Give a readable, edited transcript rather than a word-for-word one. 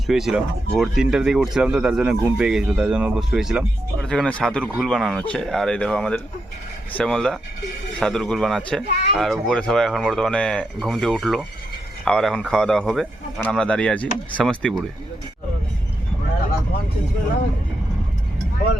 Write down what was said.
শুয়েছিলাম, ভোর 3টার দিকে উঠছিলাম, তো তার জন্য ঘুম পেয়ে গেছিলো, তার জন্য অল্প শুয়েছিলাম। আর সেখানে সাতুর ঘুল বানানো হচ্ছে। আর এই দেখো আমাদের শ্যামলদা সাতুর ঘুল বানাচ্ছে। আর উপরে সবাই এখন বর্তমানে ঘুম থেকে উঠলো, আবার এখন খাওয়া দাওয়া হবে। এখন আমরা দাঁড়িয়ে আছি সমস্তিপুরে।